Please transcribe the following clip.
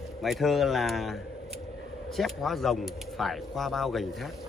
Bài thơ là Chép hóa rồng phải qua bao gành thác.